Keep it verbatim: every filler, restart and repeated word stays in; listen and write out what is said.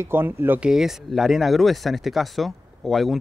Con lo que es la arena gruesa en este caso, o algún